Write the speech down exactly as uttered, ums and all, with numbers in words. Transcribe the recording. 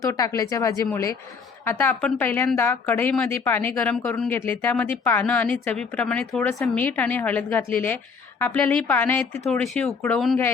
तो टाकल्याच्या भाजीमुळे. आता आपण पहिल्यांदा कढईमध्ये पाणी गरम करून घेतले, त्यामध्ये पानं आणि चवीप्रमाणे थोडंसं मीठ आणि हळद घातलेली आहे. आपल्याला ही पानं आहेत ती थोडीशी उकडवून घ्यायची.